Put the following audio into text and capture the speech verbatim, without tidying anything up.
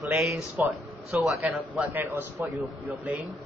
Playing sport. So what kind of what kind of sport you you are playing?